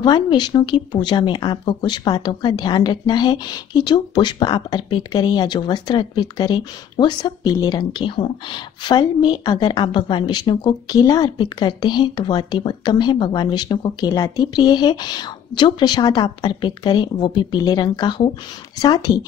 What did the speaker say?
भगवान विष्णु की पूजा में आपको कुछ बातों का ध्यान रखना है कि जो पुष्प आप अर्पित करें या जो वस्त्र अर्पित करें वो सब पीले रंग के हों। फल में अगर आप भगवान विष्णु को केला अर्पित करते हैं तो वो अति उत्तम है। भगवान विष्णु को केला अति प्रिय है। जो प्रसाद आप अर्पित करें वो भी पीले रंग का हो। साथ ही